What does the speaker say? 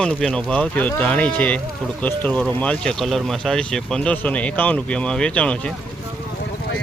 રૂપિયાનો ભાવ થયો. ધાણી છે, થોડું કસ્તરવાળો માલ છે, કલરમાં સારી છે. 1551 રૂપિયામાં વેચાણો છે.